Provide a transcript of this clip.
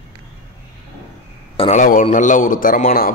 அதனால் நல்ல ஒரு தரமான.